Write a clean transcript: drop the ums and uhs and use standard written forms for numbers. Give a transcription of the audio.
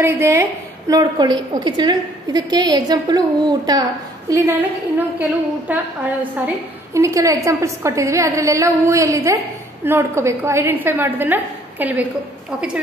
ಇದೆ ನೋಡ್ಕೊಳ್ಳಿ. Okay children, ಇದಕ್ಕೆ ಎಕ್ಸಾಂಪಲ್ ಊಟ. ಇಲ್ಲಿ ನಾನು ಇನ್ನೂ ಕೆಲವು ಊಟ, ಸಾರಿ, ಇನ್ನು ಕೆಲವು ಎಕ್ಸಾಂಪಲ್ಸ್ ಕೊಟ್ಟಿದ್ದೀವಿ. ಅದರಲ್ಲೆಲ್ಲ ಹೂ ಎಲ್ಲಿದೆ ನೋಡ್ಕೋಬೇಕು, ಐಡೆಂಟಿಫೈ ಮಾಡೋದನ್ನ ಕಲಿಬೇಕು. ಓಕೆ.